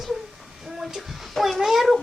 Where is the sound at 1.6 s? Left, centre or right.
Centre.